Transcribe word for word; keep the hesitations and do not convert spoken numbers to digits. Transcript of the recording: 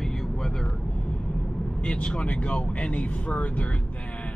You whether it's gonna go any further than.